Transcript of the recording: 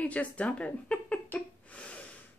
Just dump it.